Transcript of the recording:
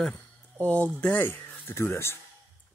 All day to do this.